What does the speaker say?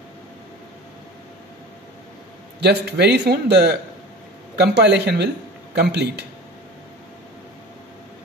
Just very soon the compilation will complete.